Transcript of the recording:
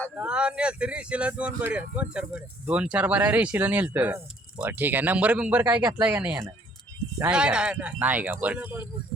हा, नेलतं रेशीला दोन बऱ्या, दोन चार बऱ्या. दोन चार बाऱ्या रेशीला नेलतं. बरं, ठीक आहे. नंबर बिंबर काय घेतलाय का नाही यानं? नाही का? नाही, नाही. नाही का? बरं.